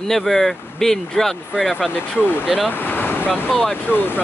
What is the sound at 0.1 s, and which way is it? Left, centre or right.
Speech, centre.